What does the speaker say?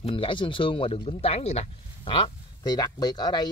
Mình gãy xương xương và đường kính tán gì nè. Đó, thì đặc biệt ở đây.